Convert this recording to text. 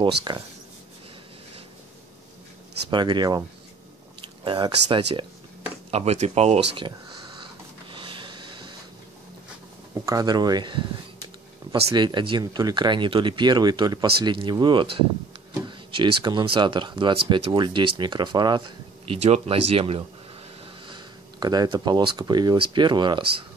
Полоска с прогревом. Кстати, об этой полоске. У кадровой один, то ли крайний, то ли первый, то ли последний вывод через конденсатор 25 вольт 10 микрофарад идет на землю. Когда эта полоска появилась первый раз,